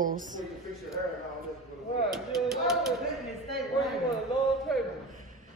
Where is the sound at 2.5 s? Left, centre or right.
Centre.